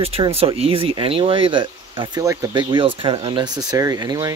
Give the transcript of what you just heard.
Turn so easy anyway that I feel like the big wheel is kind of unnecessary anyway.